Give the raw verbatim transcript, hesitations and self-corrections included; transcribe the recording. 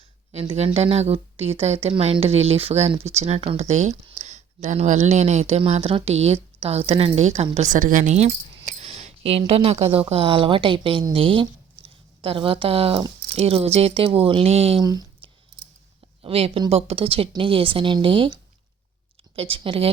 ఎందుకంటే నాకు టీ తాగితే మైండ్ రిలీఫ్గా అనిపించినట్టు ఉంటుంది. దానివల్ల నేనైతే మాత్రం టీ తాగుతానండి కంపల్సరీగాని. ఏంటో నాకు అదొక అలవాటు అయిపోయింది. తర్వాత ఈరోజైతే ఓన్లీ వేపిన పప్పుతో చట్నీ చేశానండి. పచ్చిమిరకాయలు.